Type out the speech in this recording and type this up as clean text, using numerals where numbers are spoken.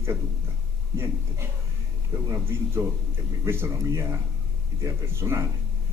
Ricaduta, niente. Uno ha vinto, e questa è una mia idea personale.